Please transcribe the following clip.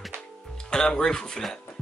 And I'm grateful for that.